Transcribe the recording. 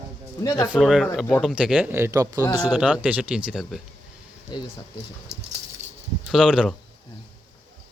ফ্লোরের বটম থেকে এই টপ পর্যন্ত সুতাটা 63 ইঞ্চি থাকবে। এই যে স্যার, 63। সোজা করে ধরো। হ্যাঁ।